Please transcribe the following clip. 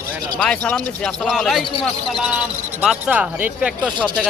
ভাই সালাম দিচ্ছি, আসসালামু আলাইকুম। ওয়ালাইকুম আসসালাম। বাচ্চা রেড ফ্যাক্টর সব দেখা।